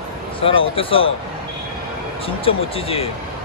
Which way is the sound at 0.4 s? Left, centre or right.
Centre.